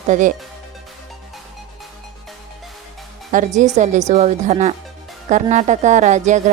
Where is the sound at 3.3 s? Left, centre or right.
Centre.